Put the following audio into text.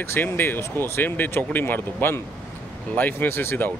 Same day उसको same day चौकड़ी मार दो, बंद, लाइफ में से सीधा आउट।